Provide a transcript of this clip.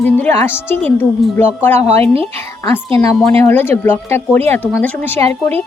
দিন ধরে আসছি কিন্তু ব্লগ করা হয়নি। আজকে না মনে হলো যে ব্লগটা করি আর তোমাদের সঙ্গে শেয়ার করি।